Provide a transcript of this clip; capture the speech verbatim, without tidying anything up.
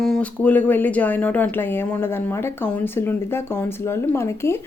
స్కూల్కి వెళ్ళి జాయిన్ అవడం అట్లా ఏముండదు అనమాట. కౌన్సిల్ ఉండిద్ది. ఆ కౌన్సిల్ వాళ్ళు మనకి.